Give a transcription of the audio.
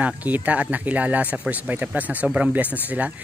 Nakita at nakilala sa First Vita Plus na sobrang blessed na sila.